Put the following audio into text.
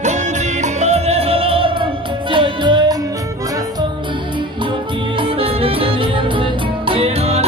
Un grito de dolor se oyó en mi corazón. Yo quise detenerle, pero al